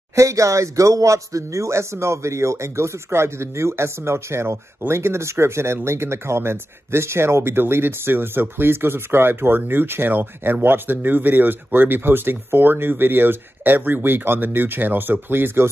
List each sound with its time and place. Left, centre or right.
0.1 s speech: right